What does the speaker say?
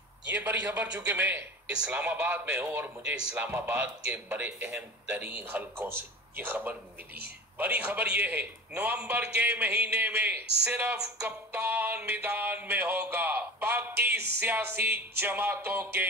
ये बड़ी खबर, चूंकि मैं इस्लामाबाद में हूं और मुझे इस्लामाबाद के बड़े अहम तरीन हलकों से ये खबर मिली है। बड़ी खबर ये है, नवंबर के महीने में सिर्फ कप्तान मैदान में होगा, बाकी सियासी जमातों के।